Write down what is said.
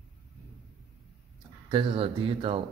This is a digital